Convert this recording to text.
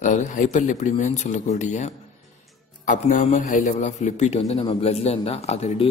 அதாவது ஹைப்பர் லிபிடீமியான்னு சொல்லக்கூடிய abnormal high level of lipid வந்து நம்ம பிளட்ல இருந்தால் அதை ரெடியூஸ்.